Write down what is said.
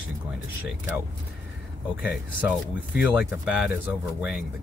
Going to shake out. Okay, so we feel like the bad is overweighing the